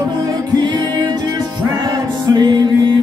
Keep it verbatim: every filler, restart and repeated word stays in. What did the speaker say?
Kids just trying to save you.